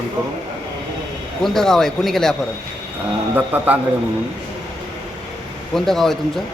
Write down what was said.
करून. कोणतं गाव आहे? कोणी केलं अपहरण? दत्ता तांदळे म्हणून. कोणतं गाव आहे तुमचं?